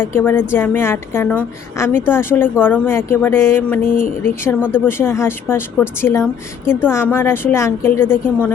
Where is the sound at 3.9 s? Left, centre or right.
Left.